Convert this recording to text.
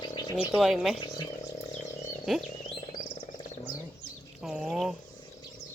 มีตัวอีกไหม ไม่ อ๋อ